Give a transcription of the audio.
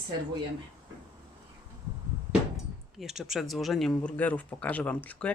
Serwujemy. Jeszcze przed złożeniem burgerów pokażę Wam tylko, jak